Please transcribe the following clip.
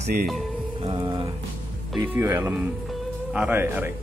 Review helm Arai RX.